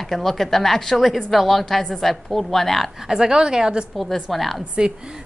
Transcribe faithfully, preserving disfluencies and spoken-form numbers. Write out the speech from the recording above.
And look at them. Actually, it's been a long time since I pulled one out. I was like, oh, okay, I'll just pull this one out and see,